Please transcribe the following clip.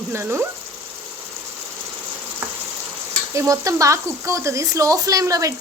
ఇది మొత్తం బాగా కుక్ అవుతుంది. స్లో ఫ్లేమ్లో.